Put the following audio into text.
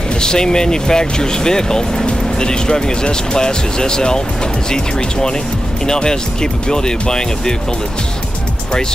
The same manufacturer's vehicle that he's driving, his S-Class, his SL, his E320, he now has the capability of buying a vehicle that's price.